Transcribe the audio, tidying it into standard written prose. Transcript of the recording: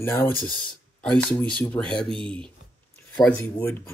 Now it's this isoe super heavy fuzzy wood.